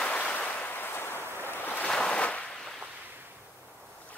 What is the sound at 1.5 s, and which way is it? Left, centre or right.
Ocean, left.